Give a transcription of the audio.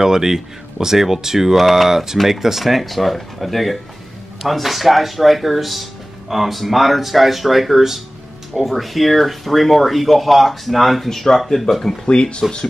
Ability was able to make this tank, so I dig it. Tons of Sky Strikers, some modern Sky Strikers. Over here, three more Eaglehawks, non-constructed but complete, so super.